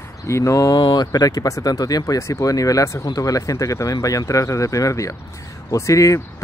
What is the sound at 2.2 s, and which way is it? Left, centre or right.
Speech, left.